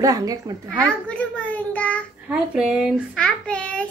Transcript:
ಹಂಗ್ಯಾಕೆ ಮಾಡ್ತೀವಿ? Hi friends.